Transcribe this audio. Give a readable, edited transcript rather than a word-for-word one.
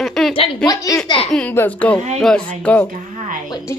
Daddy, what is that? Let's go. Let's go. Guy. What, did